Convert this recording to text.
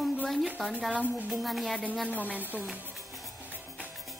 2 Newton dalam hubungannya dengan momentum.